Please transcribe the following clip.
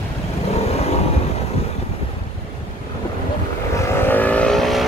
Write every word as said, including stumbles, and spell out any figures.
(no speech)